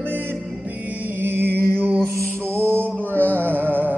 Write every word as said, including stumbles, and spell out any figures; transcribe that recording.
Be your soul dry.